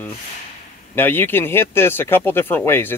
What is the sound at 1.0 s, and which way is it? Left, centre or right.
Speech, centre.